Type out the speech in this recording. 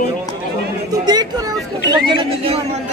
तू देख क्यों रहा है उसको?